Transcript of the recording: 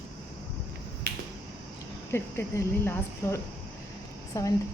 Lift ಇದೆ ಇಲ್ಲಿ, last floor, seventh.